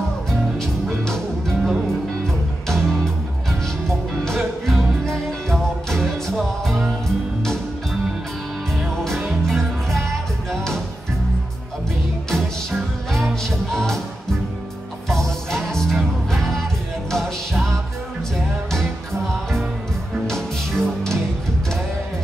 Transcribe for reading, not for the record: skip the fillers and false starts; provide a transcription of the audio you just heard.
To a lonely road. She won't let you play your guitar. And when you cried enough, baby, she'll let you up for a nice little ride in her shotgun car. She'll make you beg.